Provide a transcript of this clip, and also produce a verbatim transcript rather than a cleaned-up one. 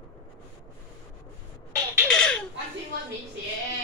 关心问明显。